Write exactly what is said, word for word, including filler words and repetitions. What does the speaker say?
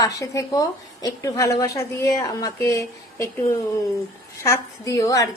পাশে থেকো, একটু ভালোবাসা দিয়ে আমাকে একটু সাথ দিও আর।